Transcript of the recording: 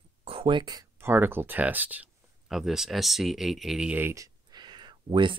Quick particle test of this SC888 with